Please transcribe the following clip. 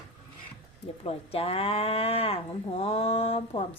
เรียบร้อยจ้า หอมๆพร้อม